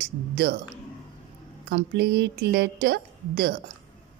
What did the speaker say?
The. Complete letter the.